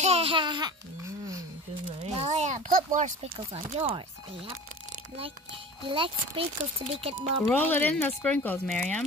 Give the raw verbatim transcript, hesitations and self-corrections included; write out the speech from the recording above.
Mm, feels nice. Oh yeah, put more sprinkles on yours, yep. Like you like sprinkles to make it more. Roll it in the sprinkles, Mariam.